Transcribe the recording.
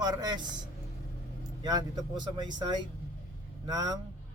RS. Yan, dito po sa may side ng